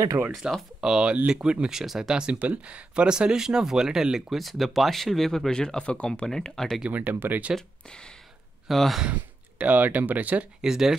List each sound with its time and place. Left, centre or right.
0.4 s speech: centre
2.2 s speech: right; by 6.2 s left
6.2 s speech: centre
6.9 s speech: right
8.6 s speech: centre
9.1 s speech: right
10.6 s speech: centre